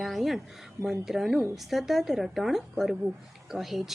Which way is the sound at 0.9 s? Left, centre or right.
Centre.